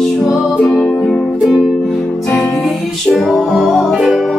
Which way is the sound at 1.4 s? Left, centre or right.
Centre.